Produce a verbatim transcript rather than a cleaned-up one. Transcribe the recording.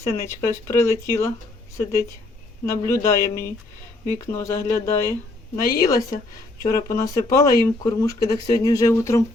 Синичка ось прилетіла, сидить, наблюдає мені, вікно заглядає. Наїлася. Вчора понасипала їм кормушки, так сьогодні вже утром.